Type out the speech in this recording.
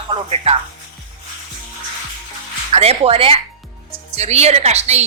ഉണ്ട് കേട്ടോ. അതേപോലെ ചെറിയൊരു കഷ്ണം.